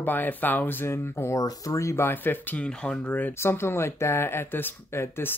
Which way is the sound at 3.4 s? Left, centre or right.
Left.